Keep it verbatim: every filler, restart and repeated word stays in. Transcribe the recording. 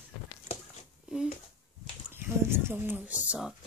Mm. Io non sono soft.